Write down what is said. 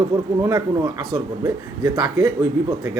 উপর কোনো না কোনো আসর করবে যে তাকে ওই বিপদ থেকে।